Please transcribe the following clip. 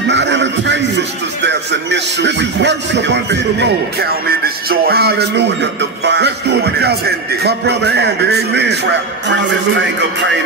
Not entertainment. Sisters, there's an issue. This is worship unto the Lord. Counted as joy. Hallelujah. Let's do it together. My brother Andy, amen. Hallelujah.